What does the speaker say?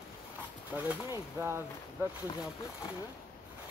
Bah vas-y mec, va creuser un peu si tu veux.